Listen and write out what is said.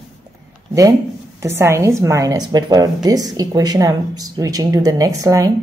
Then the sign is minus, but for this equation I'm switching to the next line.